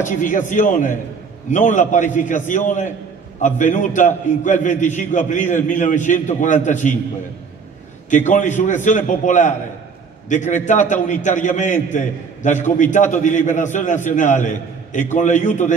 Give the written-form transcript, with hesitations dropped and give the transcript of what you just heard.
Pacificazione, non la parificazione, avvenuta in quel 25 aprile del 1945, che con l'insurrezione popolare decretata unitariamente dal Comitato di Liberazione Nazionale e con l'aiuto